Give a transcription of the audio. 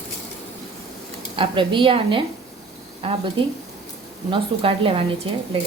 આપણે બિયા અને આ બધી નસું કાઢી લેવાની છે, એટલે.